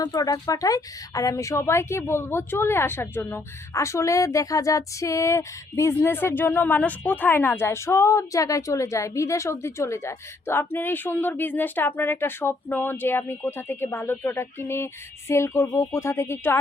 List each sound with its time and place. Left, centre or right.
0.0 s speech: left
3.8 s speech: left